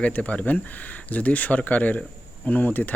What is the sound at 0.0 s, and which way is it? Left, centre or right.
Speech, left.